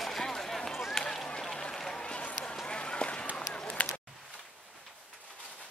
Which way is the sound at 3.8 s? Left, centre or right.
Left.